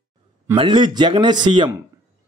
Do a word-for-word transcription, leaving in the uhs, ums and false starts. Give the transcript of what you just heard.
మళ్లీ జగనే సీఎం.